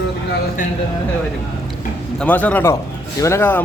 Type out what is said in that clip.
തമാശ കേട്ടോ. ഇവനൊക്കെ.